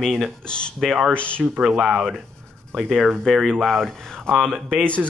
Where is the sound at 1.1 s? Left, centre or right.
Left.